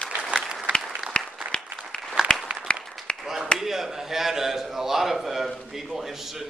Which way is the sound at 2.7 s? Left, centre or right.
Left.